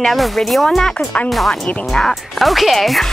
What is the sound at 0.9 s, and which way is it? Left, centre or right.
Speech, left.